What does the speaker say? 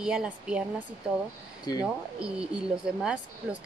Las piernas y todo, Sí. ¿no? Y los demás, los